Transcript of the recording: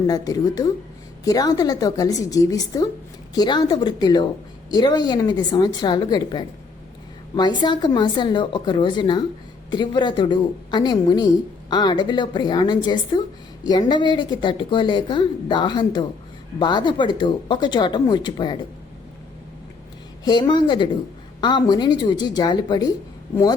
తిరుగుతూ కిరాతులతో కలిసి జీవిస్తూ కిరాత వృత్తిలో 28 సంవత్సరాలు గడిపాడు. వైశాఖ మాసంలో ఒక రోజున త్రివ్రతుడు అనే ముని ఆ అడవిలో ప్రయాణం చేస్తూ ఎండవేడికి తట్టుకోలేక దాహంతో బాధపడుతూ ఒకచోట మూర్చిపోయాడు. హేమాంగదుడు ఆ మునిని చూచి జాలిపడి.